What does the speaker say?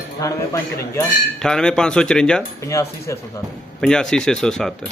98554۔ 98554۔ 85607۔ 85607۔